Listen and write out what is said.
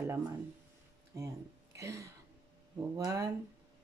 Laman. Ayan. 1.